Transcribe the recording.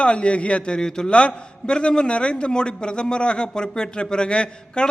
அல் யஹியா தெரிவித்துள்ளார். பிரதமர் நரேந்திர மோடி பிரதமராக பொறுப்பேற்ற பிறகு கடந்த